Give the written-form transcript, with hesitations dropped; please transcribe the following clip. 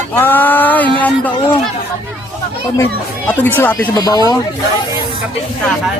Ay, may anda oh. Ay, may ato gid sa ate sa babaw oh. Kapintahan.